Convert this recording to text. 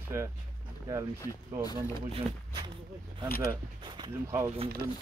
Gəlmişik doğrudan da bugün həm də bizim xalqımızın.